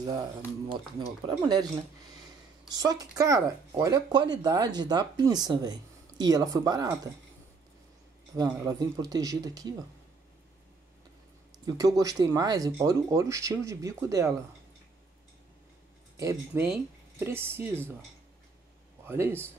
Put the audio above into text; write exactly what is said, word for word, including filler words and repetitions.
Para mulheres, né? Só que, cara, olha a qualidade da pinça, velho. E ela foi barata. Tá vendo? Ela vem protegida aqui, ó. E o que eu gostei mais, olha, olha o estilo de bico dela. É bem preciso, ó. Olha isso.